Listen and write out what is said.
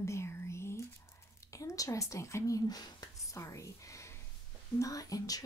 Very interesting. I mean, sorry, not interesting.